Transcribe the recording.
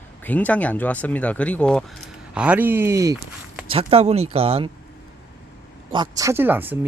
굉장히 안 좋았습니다. 그리고 알이 작다 보니까 꽉 차질 않습니다.